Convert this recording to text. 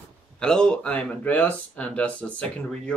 Hello, I'm Andreas, and that's the second video.